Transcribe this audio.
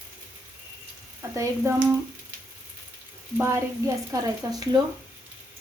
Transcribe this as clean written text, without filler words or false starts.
आता एकदम बारीक गॅस करायचा, स्लो.